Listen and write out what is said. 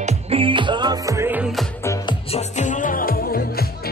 Be afraid, just to love.